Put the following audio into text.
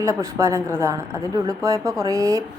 പുഷ്പാലങ്കൃതമാണ്. അതിന്റെ ഉള്ളിൽ പോയപ്പോൾ കുറേ.